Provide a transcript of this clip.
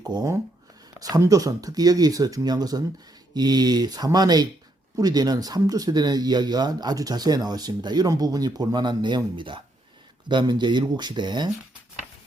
있고, 삼조선, 특히 여기에서 중요한 것은 이 삼한의 뿌리 되는 삼조세대의 이야기가 아주 자세히 나와 있습니다. 이런 부분이 볼만한 내용입니다. 그 다음에 이제 일국시대.